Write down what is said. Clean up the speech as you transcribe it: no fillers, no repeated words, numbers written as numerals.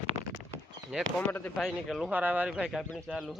એક કોમેન્ટ હતી ભાઈની કે લુહારા વાળી ભાઈ કાપણી છે આ.